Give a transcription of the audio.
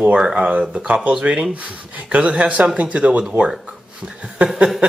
For the couples reading, because it has something to do with work.